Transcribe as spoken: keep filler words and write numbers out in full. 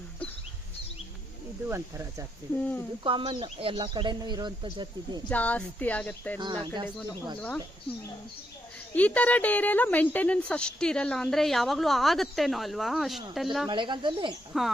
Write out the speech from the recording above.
ಇದು ಒಂಥರ ಜಾತಿ ಇದೆ. ಇದು ಕಾಮನ್, ಎಲ್ಲಾ ಕಡೆನೂ ಇರುವಂತ ಜಾತಿ ಇದೆ. ಜಾಸ್ತಿ ಆಗತ್ತೆ ಎಲ್ಲ ಕಡೆಗೂ ಅಲ್ವಾ? ಹ್ಮ್. ಈ ತರ ಡೇರೆ ಎಲ್ಲ ಮೇಂಟೆನೆನ್ಸ್ ಅಷ್ಟಿರಲ್ಲ, ಅಂದ್ರೆ ಯಾವಾಗ್ಲೂ ಆಗತ್ತೇನೋ ಅಲ್ವಾ ಅಷ್ಟೆಲ್ಲ? ಮಳೆಗಾಲದಲ್ಲಿ. ಹಾ.